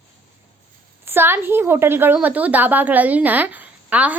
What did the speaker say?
ಸಾನ್ಹಿ ಹೋಟೆಲ್ಗಳು ಮತ್ತು ದಾಬಾಗಳಲ್ಲಿನ ಆಹಾರ.